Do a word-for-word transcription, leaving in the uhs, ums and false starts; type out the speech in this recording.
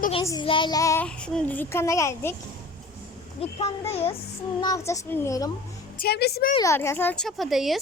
Bugün sizlerle şimdi dükkana geldik. Dükkandayız. Şimdi ne yapacağız bilmiyorum. Çevresi böyle arkadaşlar. Çapa'dayız.